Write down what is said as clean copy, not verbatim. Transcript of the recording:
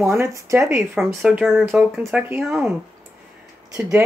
It's Debbie from Sojourner's Old Kentucky Home. Today